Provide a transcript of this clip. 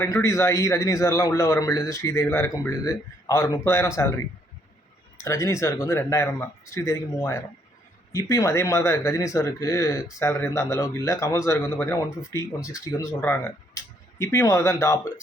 Introduce ஆகி ரஜினி சார்லாம் உள்ளே வரும் பொழுது, ஸ்ரீதேவிலாம் இருக்கும் பொழுது அவர் 30,000 சேலரி. ரஜினி சாருக்கு வந்து 2000 தான், ஸ்ரீதேவிக்கு 3000. இப்பயும் அதே மாதிரி தான் இருக்குது. ரஜினி சாருக்கு சேலரி வந்து அந்தளவுக்கு இல்லை. கமல் சாருக்கு வந்து பார்த்தீங்கன்னா 150 160 வந்து சொல்கிறாங்க. இப்பயும் அவர் தான் டாப்.